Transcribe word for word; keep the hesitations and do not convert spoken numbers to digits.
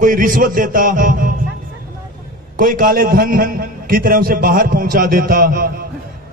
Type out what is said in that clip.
कोई रिश्वत देता, कोई काले धन की तरह उसे बाहर पहुंचा देता।